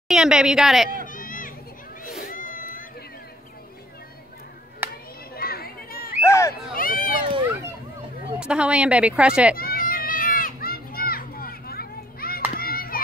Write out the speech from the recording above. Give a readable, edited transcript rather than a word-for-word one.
In, baby, you got it. The whole way in, baby. Crush it.